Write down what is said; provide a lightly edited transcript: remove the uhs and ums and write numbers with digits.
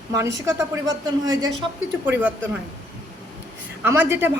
মানসিকতা পরিবর্তন হয়ে যায়, সব কিছু পরিবর্তন হয়। আমার যেটা।